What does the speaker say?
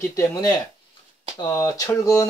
때문에 철근.